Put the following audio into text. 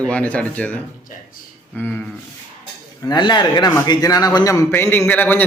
Varnish அடித்தது. நல்லா இருக்கு நம்ம கிச்சன். ஆனால் கொஞ்சம் பெயிண்டிங் வேலை கொஞ்சம்.